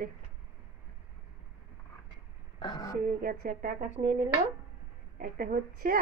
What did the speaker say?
ঠিক আছে, একটা আকাশ নিয়ে নিল, একটা হচ্ছে।